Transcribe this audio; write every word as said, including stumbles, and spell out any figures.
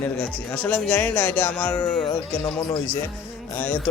কাছে। আসলে আমি জানি না এটা আমার কেন মনে হয়েছে এত।